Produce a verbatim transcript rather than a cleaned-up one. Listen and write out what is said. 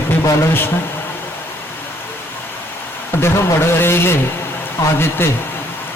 P Balakrishnan. അദ്ദേഹം വടകരയിലെ ആദ്യത്തെ